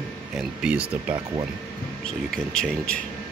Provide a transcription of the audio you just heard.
and B is the back one. So you can change.